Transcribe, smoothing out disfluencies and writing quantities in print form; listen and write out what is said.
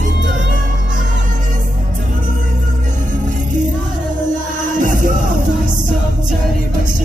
Let's go. So dirty, but you.